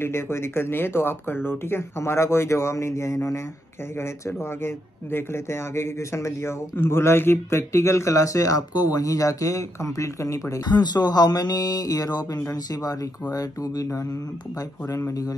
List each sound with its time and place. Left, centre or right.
0.0 s speech: left
11.3 s speech: left